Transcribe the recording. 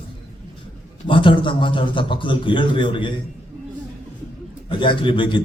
ಮಾತಾಡ್ತಾ ಮಾತಾಡ್ತಾ ಪಕ್ಕದಲ್ಲಿ ಹೇಳ್ರಿ ಅವ್ರಿಗೆ, ಅದ್ಯಾಕ್ರಿ ಬೇಕಿತ್ತು?